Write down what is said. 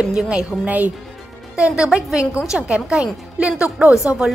Như ngày hôm nay. Tên Từ Bách Vinh cũng chẳng kém cảnh, liên tục đổ dầu vào.